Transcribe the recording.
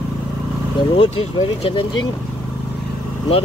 The road is very challenging. Not